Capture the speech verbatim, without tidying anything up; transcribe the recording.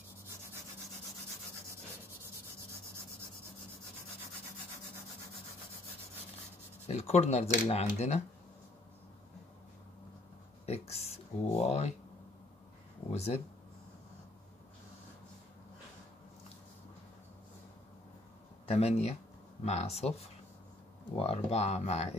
ال corners اللي عندنا X و Y و Z، تمانية مع صفر وأربعة مع.